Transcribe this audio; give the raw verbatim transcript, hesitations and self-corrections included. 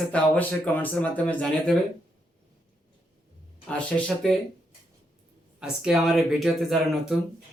তা অবশ্যই কমেন্টসের মাধ্যমে জানিয়ে দেবে। আর সেই সাথে আজকে আমার এই ভিডিওতে যারা নতুন।